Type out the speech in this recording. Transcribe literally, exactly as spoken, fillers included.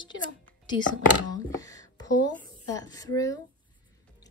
You know, decently long. Pull that through.